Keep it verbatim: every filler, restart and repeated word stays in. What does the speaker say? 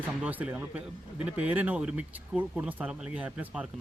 സന്തോഷത്തിൽ നമ്മൾ ഇതിന്റെ പേര് തന്നെ ഒരുമിച്ച് കൂ- കൂടുന്ന സ്ഥലം അല്ലെങ്കിൽ ഹാപ്പിനെസ് പാർക്ക്.